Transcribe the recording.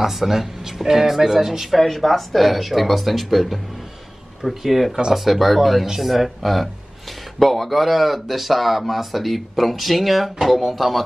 Massa, né? Tipo 500 gramas. É, mas A gente perde bastante, É, tem bastante perda. Porque por causa As do rebarbinhas. corte, né? É. Bom, agora deixar a massa ali prontinha. Vou montar uma